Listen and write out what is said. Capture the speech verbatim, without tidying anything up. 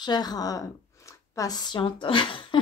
Chère euh, patiente.